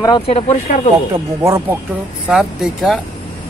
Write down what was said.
আমরা হচ্ছে এটা পরিষ্কার করব। বড় পক্টর স্যার দেখা।